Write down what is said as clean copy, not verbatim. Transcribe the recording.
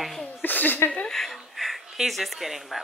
He's just kidding, by